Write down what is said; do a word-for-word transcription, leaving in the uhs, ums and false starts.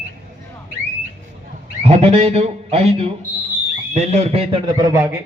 ಹದಿನೈದು ಐದು ನೆಲ್ಲೂರು ಬಿ ತಂಡದ ಪರವಾಗಿ.